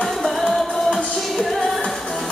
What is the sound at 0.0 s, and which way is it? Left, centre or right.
Music, centre.